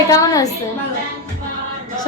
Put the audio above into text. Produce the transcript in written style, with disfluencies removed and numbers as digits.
কেমন হয়েছে?